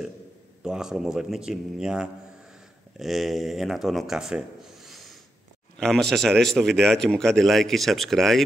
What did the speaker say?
Το άχρωμο βερνίκι ένα τόνο καφέ. Άμα σας αρέσει το βιντεάκι μου, κάντε like ή subscribe.